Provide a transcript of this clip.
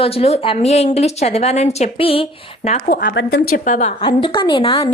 రోజులు MA English చదివానని చెప్పి నాకు అబద్ధం చెప్పావా? అందుకనేనా?